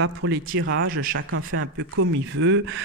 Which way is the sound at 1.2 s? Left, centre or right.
Right.